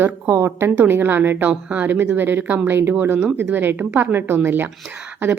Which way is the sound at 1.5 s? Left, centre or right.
Right.